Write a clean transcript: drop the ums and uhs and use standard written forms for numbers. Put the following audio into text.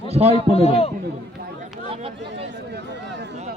6-15।